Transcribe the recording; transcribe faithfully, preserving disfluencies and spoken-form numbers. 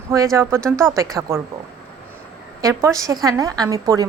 হয়ে যাওয়া পর্যন্ত অপেক্ষা করব। এরপর সেখানে আমি পরিমাণ।